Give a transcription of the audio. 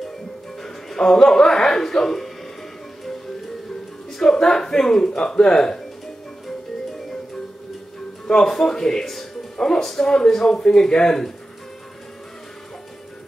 Oh, not that. He's got that thing up there. Oh, fuck it. I'm not starting this whole thing again.